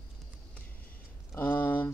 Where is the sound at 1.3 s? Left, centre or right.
Left.